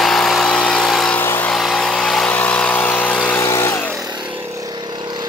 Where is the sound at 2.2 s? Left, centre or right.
Left.